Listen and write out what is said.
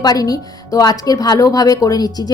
পারিনি, তো আজকের ভালোভাবে করে নিচ্ছি।